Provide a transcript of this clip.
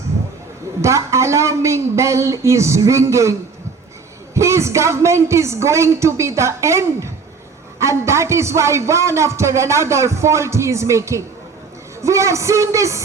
The alarming bell is ringing. His government is going to be the end, and that is why one after another fault he is making. We have seen this.